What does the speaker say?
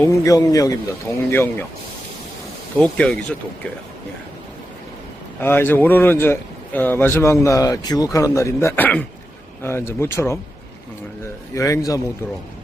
동경역입니다. 동경역. 도쿄역이죠, 도쿄역. 예. 이제 오늘은 이제 마지막 날 귀국하는 날인데, 이제 모처럼 이제 여행자 모드로.